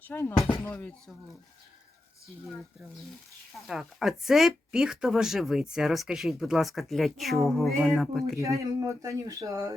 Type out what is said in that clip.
Чай на основі цієї трави. Так, а це піхтова живиця. Розкажіть, будь ласка, для чого Ми вона потрібна? получаємо, Танюша,